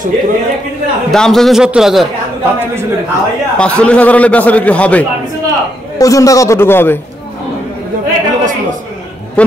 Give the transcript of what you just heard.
দাম চাইছে 70,000, 45,000 হলে বেচা বিক্রি হবে। ওজনটা কতটুকু হবে?